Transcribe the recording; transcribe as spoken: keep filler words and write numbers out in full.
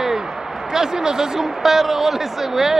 Casi nos hace un perro gol ese güey.